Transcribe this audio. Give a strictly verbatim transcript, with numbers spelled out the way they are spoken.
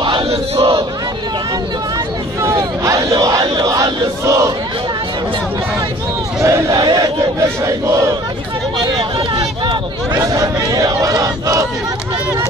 علي الصوت، علوا علوا علي الصوت، اللي هيقتل مش هيموت، مش هنبيع ولا هنقاطع.